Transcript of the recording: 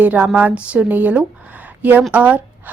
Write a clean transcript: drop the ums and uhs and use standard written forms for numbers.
Ramanjaneyulu, MR.